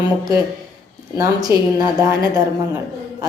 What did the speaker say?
നമുക്ക് നാം ചെയ്യുന്ന ദാനധർമ്മങ്ങൾ.